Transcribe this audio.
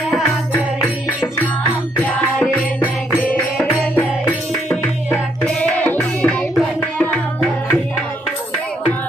गई, श्याम प्यारे ने घेर लई, अकेली बन्या गई।